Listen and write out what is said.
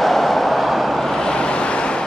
(no speech)